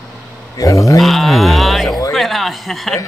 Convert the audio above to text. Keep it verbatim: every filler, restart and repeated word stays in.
Mira, ahí está, tenemos la cebolla. Ay, hijo de la mañana.